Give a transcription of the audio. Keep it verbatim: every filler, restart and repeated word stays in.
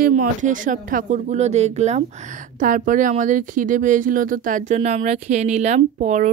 মঠের সব ঠাকুরগুলো দেখলাম, তারপরে আমাদের খিদে পেয়েছিল, তো তার জন্য আমরা খেয়ে নিলাম পরোটা।